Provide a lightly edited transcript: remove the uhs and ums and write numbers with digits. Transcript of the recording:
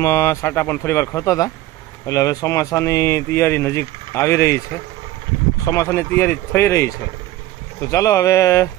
સાટા પણ થોડી વાર ખરતા હતા, એટલે હવે ચોમાસાની તૈયારી નજીક આવી રહી છે, ચોમાસાની તૈયારી થઈ રહી છે. તો ચાલો હવે.